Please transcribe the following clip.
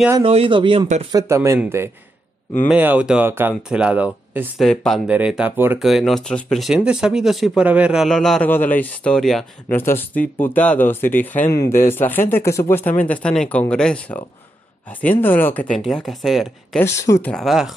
Han oído bien perfectamente. Me he autocancelado este pandereta porque nuestros presidentes habidos y por haber a lo largo de la historia, nuestros diputados, dirigentes, la gente que supuestamente está en el Congreso, haciendo lo que tendría que hacer, que es su trabajo.